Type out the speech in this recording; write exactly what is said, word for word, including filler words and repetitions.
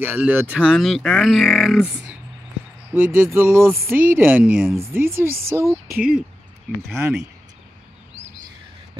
Got little tiny onions with just the little seed onions. These are so cute and tiny.